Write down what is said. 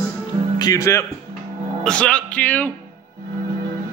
Q-tip. What's up, Q?